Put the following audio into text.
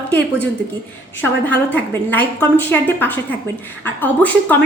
এই পর্যন্ত কি। সবাই ভালো থাকবেন, like comment share দিয়ে পাশে থাকবেন, আর অবশ্যই কমেন্ট।